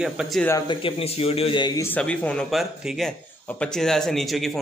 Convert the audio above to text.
25,000 तक की अपनी COD हो जाएगी सभी फ़ोनों पर, ठीक है। और 25,000 से नीचे की फ़ोन।